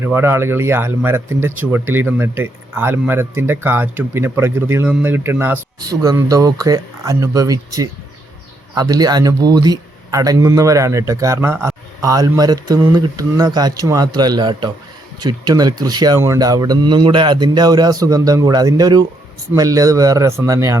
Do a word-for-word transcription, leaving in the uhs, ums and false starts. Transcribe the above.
ഒരുപാട് ആളുകൾ ഈ ആൽമരത്തിന്റെ ചുവട്ടിലിരുന്നിട്ട് ആൽമരത്തിന്റെ കാറ്റും പിന്നെ പ്രകൃതിയിൽ നിന്ന് കിട്ടുന്ന ആ സുഗന്ധമൊക്കെ അനുഭവിച്ച് അതിൽ അനുഭൂതി അടങ്ങുന്നവരാണ് കേട്ടോ. കാരണം ആൽമരത്തിൽ നിന്ന് കിട്ടുന്ന കാറ്റ് മാത്രമല്ല കേട്ടോ, ചുറ്റും നെൽകൃഷിയാകുകൊണ്ട് അവിടെ നിന്നും കൂടെ അതിന്റെ ഒരു ആ സുഗന്ധം കൂടെ അതിന്റെ ഒരു സ്മെല്ല് അത് വേറെ രസം തന്നെയാണ്.